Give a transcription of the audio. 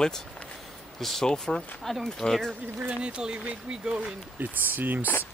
It, the sulfur. I don't care. If we're in Italy, we go in. It seems.